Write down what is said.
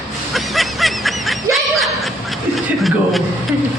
Go.